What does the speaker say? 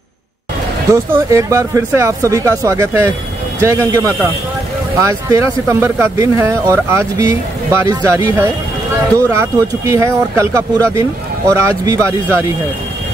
दोस्तों एक बार फिर से आप सभी का स्वागत है। जय गंगे माता। आज 13 सितंबर का दिन है और आज भी बारिश जारी है। 2 रात हो चुकी है और कल का पूरा दिन और आज भी बारिश जारी है।